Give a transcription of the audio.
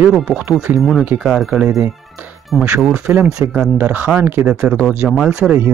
ډېرو پښتو فلمونو کې کار کړی دی. مشهور فلم سکندر خان کې د فردوس جمال سره.